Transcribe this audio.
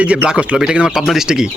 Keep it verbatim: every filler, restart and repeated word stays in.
এই যে ব্ল্যাক অস্ট্রালর্প, এটা কিন্তু আমার পাবনা ডিস্ট্রিক্টই।